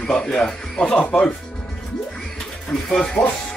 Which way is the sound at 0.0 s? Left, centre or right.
Centre.